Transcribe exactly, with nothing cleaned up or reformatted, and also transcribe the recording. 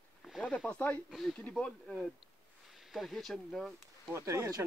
Edhe pastaj e keni bërë tërheqjen në Po tërheqjen.